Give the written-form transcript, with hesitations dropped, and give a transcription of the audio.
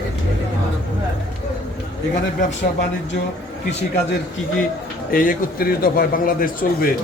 এখানে ব্যবসা বাণিজ্য কৃষিকাজের কি কি এই 31 দফায় বাংলাদেশ চলবে।